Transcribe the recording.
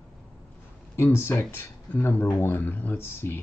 Insect number one. Let's see.